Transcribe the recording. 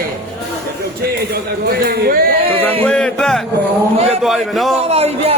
ကျော်စံခွေတက်ပြတ်သွားပြီနော်။ ပါပြီဗျ။